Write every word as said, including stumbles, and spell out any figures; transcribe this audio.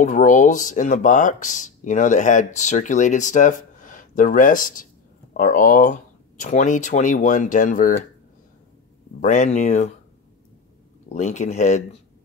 Rolls in the box, you know, that had circulated stuff. The rest are all twenty twenty-one Denver, brand new Lincoln Head.